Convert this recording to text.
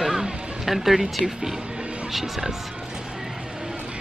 And 32 feet, she says.